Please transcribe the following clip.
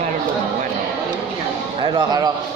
Ayo dong, ayo dong.